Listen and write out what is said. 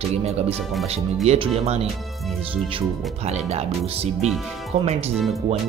Tegemea kabisa kwamba shemeji yetu jamani ni Zuchu wa pale WCB. Comment zimekuwa.